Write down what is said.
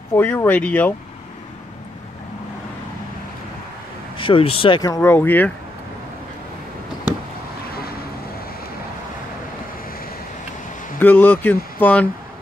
for your radio. Show you the second row here. Good looking, fun.